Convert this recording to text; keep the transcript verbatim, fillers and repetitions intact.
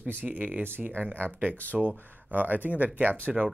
B C, A A C and Aptech. So uh, I think that caps it out.